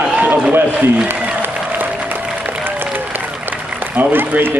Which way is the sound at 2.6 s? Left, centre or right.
Right.